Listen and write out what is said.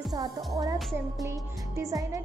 साथ और आप सिंपली डिज़ाइनर।